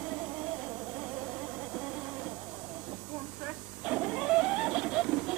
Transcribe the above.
Go on, sir.